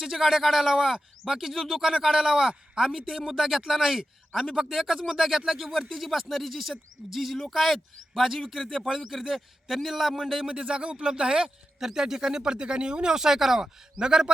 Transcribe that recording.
गाड्या काढायला लावा, बाकीची दुकानं काढायला लावा. आम्ही ते मुद्दा घेतला नाही. आम्ही फक्त एकच मुद्दा घेतला की वरती जी बसणारी जी जी जी लोक आहेत, भाजी विक्रेते, फळ विक्रेते, त्यांनी मंडईमध्ये जागा उपलब्ध आहे, तर त्या ठिकाणी प्रत्येकाने येऊन व्यवसाय करावा. नगर.